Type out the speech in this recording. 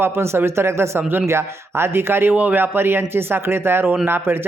आपण सविस्तर एकदा समजून घ्या. अधिकारी व व्यापारी यांची साखळी तयार होऊन नाफेडच्या.